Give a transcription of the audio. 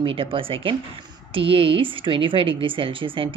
Meter per second. TA is 25 degrees Celsius and